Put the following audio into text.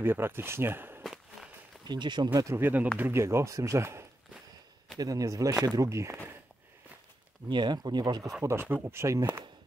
Praktycznie 50 metrów jeden od drugiego, z tym, że jeden jest w lesie, drugi nie, ponieważ gospodarz był uprzejmy.